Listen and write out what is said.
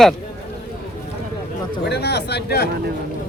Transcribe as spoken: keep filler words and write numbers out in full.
ওইটা না, সাইডটা।